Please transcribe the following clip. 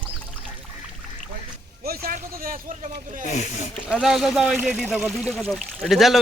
যাও যাও যাও, এই যে দিয়ে দাও, 2 টাকা দাও। এটা।